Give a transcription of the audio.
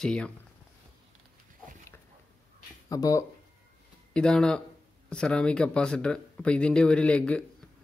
ചെയ്യാം. അപ്പോൾ ഇതാണ് സെറാമിക് കപ്പാസിറ്റർ. അപ്പോൾ ഇതിന്റെ ഒരു ലെഗ്.